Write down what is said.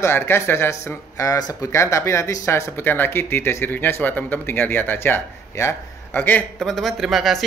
Untuk harga sudah saya sebutkan, tapi nanti saya sebutkan lagi di deskripsinya supaya teman-teman tinggal lihat aja ya. Oke teman-teman, terima kasih.